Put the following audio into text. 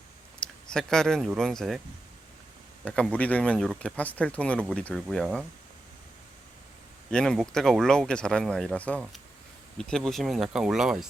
색깔은 요런 색, 약간 물이 들면 요렇게 파스텔 톤으로 물이 들고요. 얘는 목대가 올라오게 자라는 아이라서 밑에 보시면 약간 올라와 있어요.